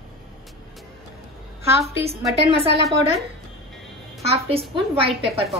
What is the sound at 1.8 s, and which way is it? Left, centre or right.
Speech, centre.